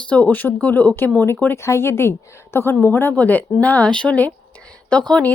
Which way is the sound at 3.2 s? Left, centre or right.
Left.